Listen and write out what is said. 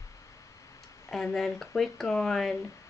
And then click on